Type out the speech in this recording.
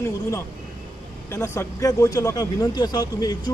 उरूं ना. तेन्ना सगळ्या गोंयच्या लोकांक विनंती आसा, तुमी एकजूट.